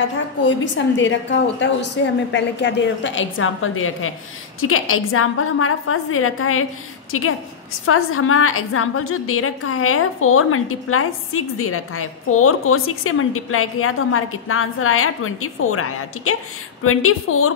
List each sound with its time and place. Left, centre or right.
0.4 s a woman's voice: left